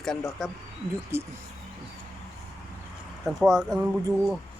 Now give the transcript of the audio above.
กันดอกกับยูกิ คันพ่ออันบ่อยู่